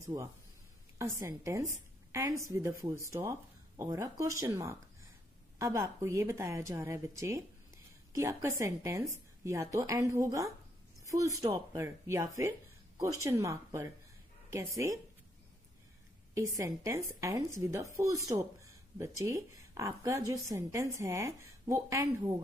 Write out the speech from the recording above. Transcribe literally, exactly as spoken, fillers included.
हुआ। A sentence ends with a full stop or a question mark. अब आपको ये बताया जा रहा है बच्चे कि आपका सेंटेंस या तो एंड होगा फुल स्टॉप पर या फिर क्वेश्चन मार्क पर। कैसे? A sentence ends with a full stop. बच्चे, आपका जो सेंटेंस है वो एंड होगा।